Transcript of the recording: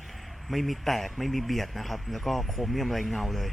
ไม่มีแตกไม่มีเบียดนะครับ แล้วก็โครเมียมอะไรเงาเลย